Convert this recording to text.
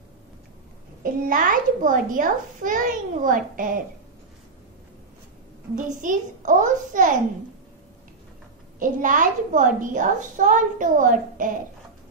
A large body of flowing water. This is ocean. A large body of salt water.